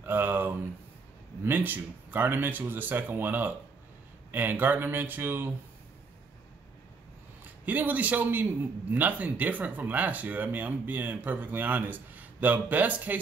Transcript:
Minshew. Gardner Minshew was the second one up. And Gardner Minshew, he didn't really show me nothing different from last year. I mean, I'm being perfectly honest. The best case